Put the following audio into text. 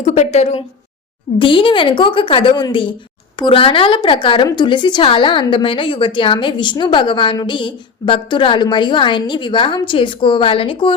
పెట్టరు? దీని వెనుక ఒక కథ ఉంది. పురాణాల ప్రకారం తులసి చాలా అందమైన యువతి. ఆమె విష్ణు భగవానుడి భక్తురాలు మరియు ఆయన్ని వివాహం చేసుకోవాలని.